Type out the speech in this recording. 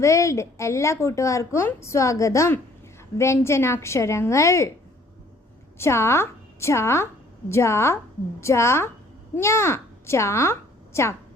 World എല്ലാ കൂട്ടുകാർക്കും സ്വാഗതം. വ്യഞ്ജനാക്ഷരങ്ങൾ: ച, ഛ, ജ, ജ, ഞ. ച, ച.